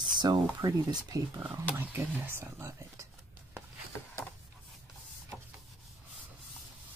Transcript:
So pretty, this paper. Oh my goodness, I love it.